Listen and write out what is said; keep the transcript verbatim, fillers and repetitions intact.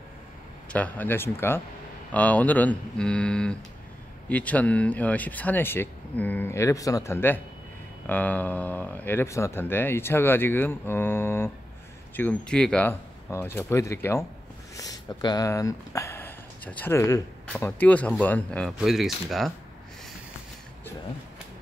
자, 안녕하십니까. 아, 오늘은 음, 이천십사 년식 음, 엘에프 소나타인데, 어, 엘에프 소나타인데 이 차가 지금, 어, 지금 뒤에가, 어, 제가 보여드릴게요. 약간 자, 차를, 어, 띄워서 한번, 어, 보여드리겠습니다. 자.